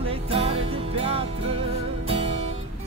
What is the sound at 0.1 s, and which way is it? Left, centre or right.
Music, centre.